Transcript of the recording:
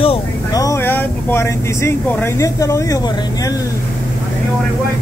No, ya 45. Reinier te lo dijo, pues Reinier.